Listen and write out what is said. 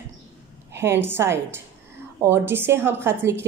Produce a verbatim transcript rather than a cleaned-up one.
Hand side. और जिसे हम ख़त लिख रहे।